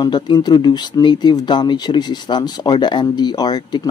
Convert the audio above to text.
That introduced native damage resistance or the NDR technology.